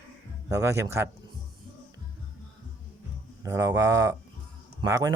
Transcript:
แล้วก็เข็มขัด แล้วเราก็ mark ไว้